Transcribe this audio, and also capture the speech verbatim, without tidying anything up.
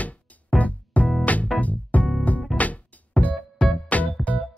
(no speech)